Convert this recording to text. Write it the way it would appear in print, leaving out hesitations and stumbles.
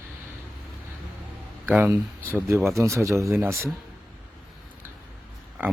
কারণ শ্রদ্ধেয় বাঁধন স্যার যতদিন আছে।